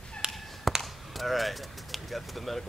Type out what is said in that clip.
All right, we got through the medical.